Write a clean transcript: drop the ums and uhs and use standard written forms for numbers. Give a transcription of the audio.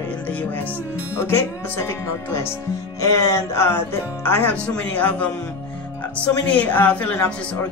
In the US, okay, Pacific Northwest. And I have so many of them, so many Phalaenopsis.